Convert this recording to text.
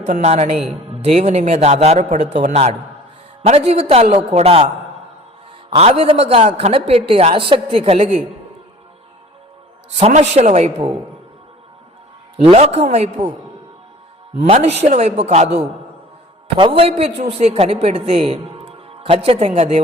ఉన్నానని దేవుని మీద ఆధారపడుతూ ఉన్నాడు. మన జీవితాల్లో కూడా ఆ విధముగా కనిపెట్టి ఆసక్తి కలిగి సమస్యల వైపు, లోకం వైపు, మనుష్యుల వైపు కాదు, ప్రభు వైపే చూసి కనిపెడితే ఖచ్చితంగా దేవుడు.